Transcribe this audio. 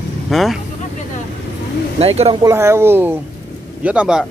Hah? Nah, iki 20.000. Ya ta, Mbak?